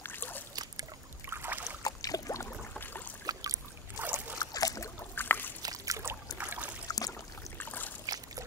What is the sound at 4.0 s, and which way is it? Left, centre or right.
Boat, right.